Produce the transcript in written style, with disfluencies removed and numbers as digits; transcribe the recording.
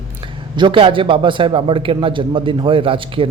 જો કે આજે બાબા સાહેબ આંબેડકરના જન્મદિન હોય રાજકીય.